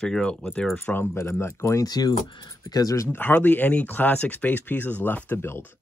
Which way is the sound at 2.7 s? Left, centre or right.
Left.